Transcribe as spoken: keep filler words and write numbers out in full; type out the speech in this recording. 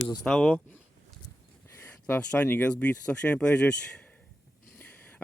Zostało. Teraz czajnik jest bit. Co chciałem powiedzieć?